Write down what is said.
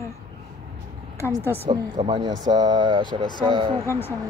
كم تصنيع؟ 8 ساعة، 10 ساعة. 1500.